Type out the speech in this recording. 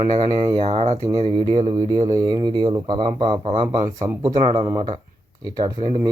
కానీ ఏడా తినేది వీడియోలు వీడియోలు ఏం వీడియోలు పదాంపా పదాంపా అని చంపుతున్నాడు అనమాట. ఇట్లాంటి ఫ్రెండ్.